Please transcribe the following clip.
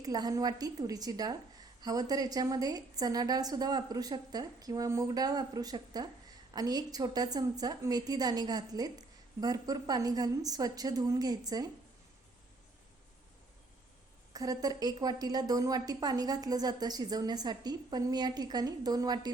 एक लहान वाटी तुरीची डाळ, हवं तर याच्यामध्ये चणा डाळसुद्धा वापरू शकता किंवा मूग डाळ वापरू शकता. आणि एक छोटा चमचा मेथी दाणे घातलेत. भरपूर पाणी घालून स्वच्छ धुवून घ्यायचं आहे. खरं तर एक वाटीला 2 वाटी पाणी घातलं जातं शिजवण्यासाठी, पण मी या ठिकाणी 2 वाटी.